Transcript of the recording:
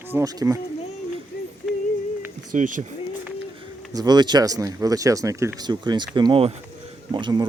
Знову ж таки, ми, працюючи з величезною, величезною кількістю української мови, можемо.